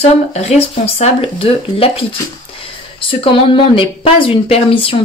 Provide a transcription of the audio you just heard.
Sommes responsables de l'appliquer. Ce commandement n'est pas une permission.